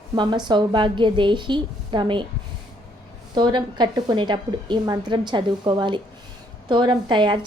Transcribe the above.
మమ సౌభాగ్యదేహి రమే. తోరం కట్టుకునేటప్పుడు ఈ మంత్రం చదువుకోవాలి. తోరం తయారు.